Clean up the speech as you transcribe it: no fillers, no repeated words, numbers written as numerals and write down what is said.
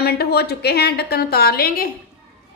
Minute हो चुके हैं, ढक्कन उतार लेंगे।